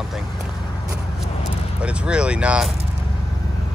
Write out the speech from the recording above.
Something, but it's really not.